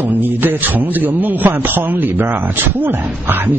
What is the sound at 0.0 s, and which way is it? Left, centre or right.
A man's voice, right.